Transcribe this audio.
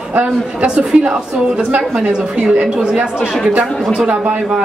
Dass so viele auch so, das merkt man ja, so viel enthusiastische Gedanken und so dabei waren.